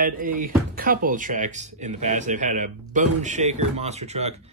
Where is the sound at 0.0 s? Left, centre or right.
Right.